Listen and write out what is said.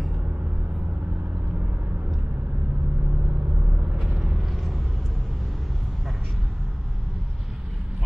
Хорошо.